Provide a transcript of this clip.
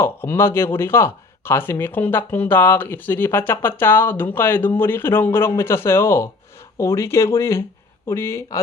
엄마 개구리가 가슴이 콩닥콩닥, 입술이 바짝바짝, 눈가에 눈물이 그렁그렁 맺혔어요. 우리 개구리, 우리.